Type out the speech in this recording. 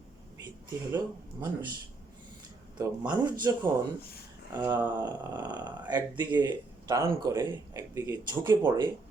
ভিত্তি হলো মানুষ। তো মানুষ যখন একদিকে টার্ন করে, একদিকে ঝুঁকে পড়ে।